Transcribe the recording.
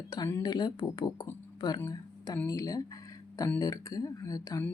தண்டில் பூ பூக்கும் பாருங்கள். தண்ணியில் தண்டு இருக்குது. அந்த தண்டு.